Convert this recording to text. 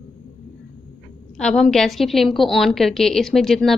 अब हम गैस की फ्लेम को ऑन करके इसमें जितना